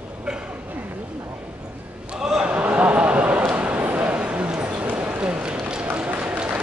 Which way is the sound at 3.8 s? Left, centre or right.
Right.